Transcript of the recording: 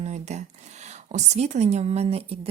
Йде. Освітлення в мене йде.